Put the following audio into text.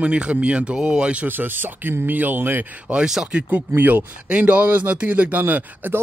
In die gemeente. O, hy soos 'n sakkie meel, nê. Hy sakkie koekmeel. En daar is natuurlik dan 'n